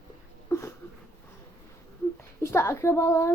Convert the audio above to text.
İşte akrabalar.